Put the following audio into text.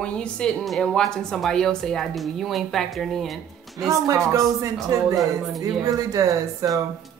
When you sitting and watching somebody else say I do, you ain't factoring in how much goes into this. Money, it really does. So.